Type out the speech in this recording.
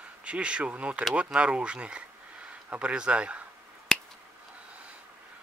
Чищу внутрь. Вот наружный обрезаю.